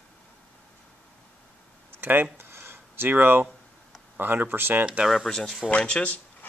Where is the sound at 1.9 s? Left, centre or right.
Right.